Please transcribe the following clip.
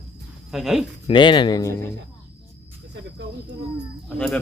ใช่ไหน นี่นี่นี่นี่ ใส่แบบเก่ามันตัวเนาะ เอาใส่แบบ